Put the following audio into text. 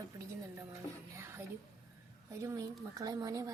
പിടിക്കുന്നുണ്ട് മീനെ. വരൂ വരൂ മീൻ മക്കളെ, മോനെ.